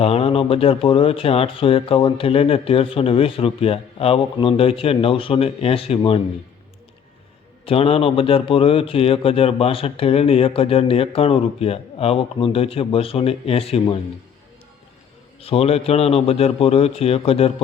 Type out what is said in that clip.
ધાણાનો બજાર ભાવ રહ્યો છે 851થી લઈને 1320 રૂપિયા. આવક નોંધાઈ છે 980 મણની. ચણાનો બજાર ભાવ રહ્યો છે 1062થી લઈને 1091 રૂપિયા. આવક નોંધાઈ છે 280 મણની. સોલે ચણાનો બજાર ભાવ રહ્યો છે 1000.